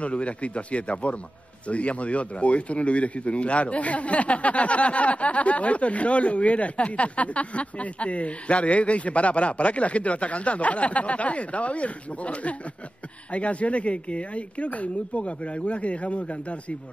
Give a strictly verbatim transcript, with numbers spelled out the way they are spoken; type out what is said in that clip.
No lo hubiera escrito así de esta forma, lo Sí. diríamos de otra. O esto no lo hubiera escrito nunca. Claro. O esto no lo hubiera escrito. Este... Claro, y ahí te dicen, pará, pará, pará que la gente lo está cantando, pará. No, está bien, estaba bien. Hay canciones que, que hay, creo que hay muy pocas, pero algunas que dejamos de cantar, sí, por...